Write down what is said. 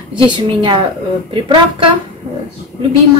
Здесь у меня приправка любимая.